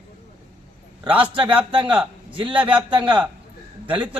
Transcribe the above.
రాష్ట్ర వ్యాప్తంగా, జిల్లా వ్యాప్తంగా దళితుల.